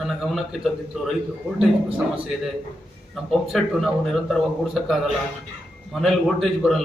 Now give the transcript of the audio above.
ನನ್ನ ಗಮನಕ್ಕೆ ತಂದಿತ್ತು, ರೈತರು ವೋಲ್ಟೇಜ್ ಸಮಸ್ಯೆ ಇದೆ, ನಮ್ಮ ಪಂಪ್ ಸೆಟ್ಟು ನಾವು ನಿರಂತರವಾಗಿ ಓಡಿಸೋಕ್ಕಾಗಲ್ಲ, ಮನೇಲಿ ವೋಲ್ಟೇಜ್ ಬರಲ್ಲ.